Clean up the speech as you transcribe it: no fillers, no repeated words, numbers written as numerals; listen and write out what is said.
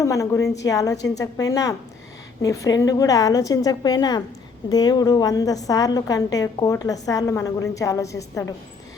మన గురించి ఆలోచించకపోయినా, నీ ఫ్రెండ్ కూడా ఆలోచించకపోయినా, దేవుడు 100 సార్లు కంటే కోట్ల సార్లు మన గురించి ఆలోచిస్తాడు.